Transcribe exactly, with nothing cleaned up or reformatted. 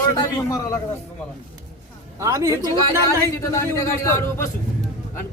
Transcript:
मारावं लागत असतं तुम्हाला. आम्ही इथून उठणार नाही. तिथं आम्ही त्या गाडीला आडवं बसू. आणि.